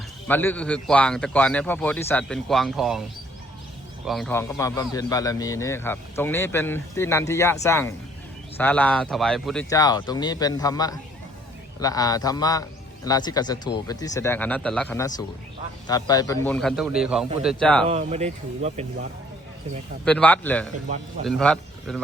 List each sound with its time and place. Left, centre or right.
0.3 s a man's voice: centre
4.0 s a man's voice: centre
17.8 s speech: centre
20.1 s a man's voice: centre